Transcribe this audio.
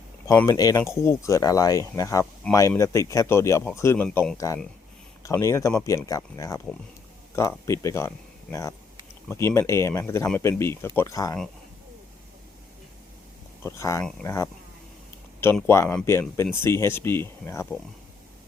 พอมันเป็น A ทั้งคู่เกิดอะไรนะครับ ไมค์มันจะติดแค่ตัวเดียวเพราะคลื่นมันตรงกัน คราวนี้เราจะมาเปลี่ยนกลับนะครับผม ก็ปิดไปก่อนนะครับ เมื่อกี้เป็น A ไหมเราจะทำให้เป็น B ก็กดค้าง กดค้างนะครับ จนกว่ามันเปลี่ยนเป็น CHB นะครับผม